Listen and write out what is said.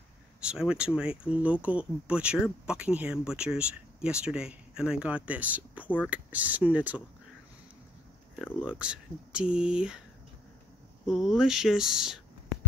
So I went to my local butcher, Buckingham Butchers, yesterday, and I got this pork schnitzel. It looks delicious.